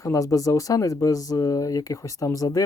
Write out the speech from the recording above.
У нас без заусенець, без якихось там задир.